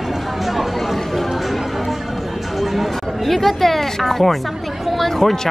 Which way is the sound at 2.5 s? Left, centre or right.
Centre.